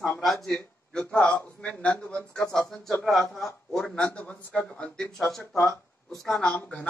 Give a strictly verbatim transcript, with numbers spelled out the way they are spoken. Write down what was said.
साम्राज्य जो था उसमें नंद वंश का शासन चल रहा था और नंद वंश का जो अंतिम शासक था उसका नाम घना।